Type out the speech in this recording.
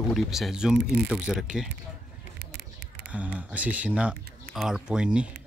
ꯎꯔꯤꯕꯁꯦ ꯖꯨꯝ ꯏꯟ ꯇꯧꯖꯔꯛꯀꯦ꯫ ꯑꯁꯤꯁꯤꯅ R ꯄꯣꯏꯟꯠꯅꯤ꯫